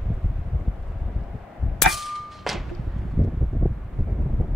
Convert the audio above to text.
(no speech)